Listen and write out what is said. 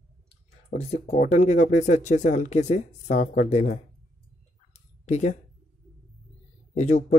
और इसे कॉटन के कपड़े से अच्छे से हल्के से साफ़ कर देना है, ठीक है। ये जो ऊपर